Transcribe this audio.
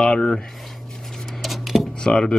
Solder